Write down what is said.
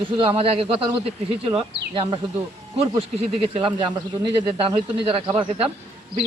শুধু আমাদের আগে গতানুগতিক কৃষি ছিল যে আমরা শুধু কুরপুষ কৃষির দিকে ছিলাম, যে আমরা শুধু নিজেদের ধান হয়তো নিজেরা খাবার খেতাম।